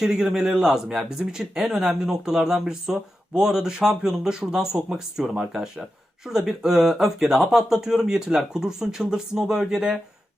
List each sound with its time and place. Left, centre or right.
0.0 s speech: centre